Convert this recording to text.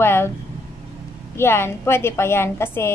12, yan, pwede pa yan kasi.